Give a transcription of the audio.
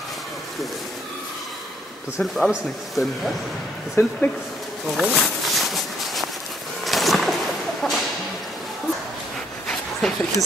Das hilft alles nichts, Ben. Was? Das hilft nichts. Warum? Welches